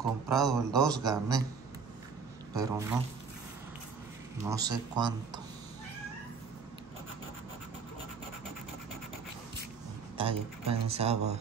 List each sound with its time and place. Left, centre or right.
0.3 s a man's voice: centre
2.5 s speech: centre
4.4 s speech: centre
10.1 s speech: centre